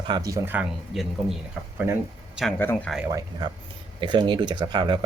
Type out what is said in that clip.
ภาพที่ค่อนข้างเย็นก็มีนะครับ เพราะฉะนั้นช่างก็ต้องถ่ายเอาไว้นะครับ แต่เครื่องนี้ดูจากสภาพแล้วก็